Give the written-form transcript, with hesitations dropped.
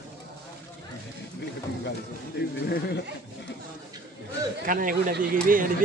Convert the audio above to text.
Kana eguna bigi.